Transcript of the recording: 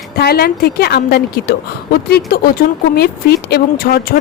Thailand থেকে আমদানিকৃত। অতিরিক্ত ওজন কমিয়ে ফিট এবং ঝরঝরে।